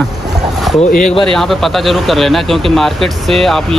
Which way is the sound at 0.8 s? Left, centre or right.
Centre.